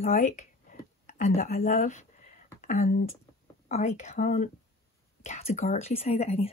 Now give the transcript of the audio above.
Like and that I love, and I can't categorically say that anything.